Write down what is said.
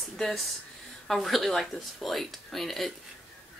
I really like this plate. I mean, it